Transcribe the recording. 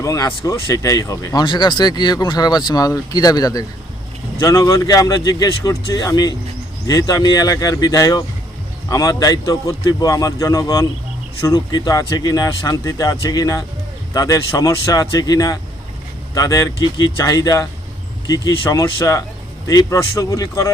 এবং আজকেও সেটাই হবে। মানুষের কাছ থেকে কীরকম সাড়া পাচ্ছে, কী দাবি তাদের? জনগণকে আমরা জিজ্ঞেস করছি, যেহেতু আমি এলাকার বিধায়ক, আমার দায়িত্ব কর্তব্য আমার জনগণ সুরক্ষিত আছে কি না, শান্তিতে আছে কি না, তাদের সমস্যা আছে কি না, তাদের কি কি চাহিদা, কি কি সমস্যা, এই প্রশ্নগুলি করার।